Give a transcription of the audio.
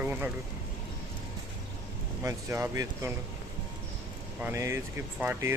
ఉన్నాడు, మంచి జాబ్ చేస్తుండు. మన ఏజ్కి 40.